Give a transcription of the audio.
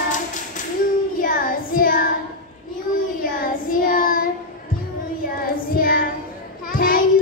New Year's here, New Year's here, New Year's here. Thank